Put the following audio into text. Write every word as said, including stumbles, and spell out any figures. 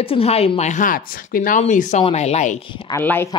Her in my heart. Queen Naomi is someone I like. I like her.